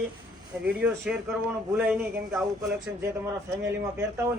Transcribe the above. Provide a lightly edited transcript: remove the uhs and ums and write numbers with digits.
Video share કરવાનું ભૂલાય નહીં, કેમ કે આવું કલેક્શન જે તમારા ફેમિલીમાં પહેરતા હોય.